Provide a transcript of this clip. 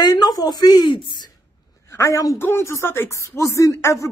Enough of it. I am going to start exposing everybody.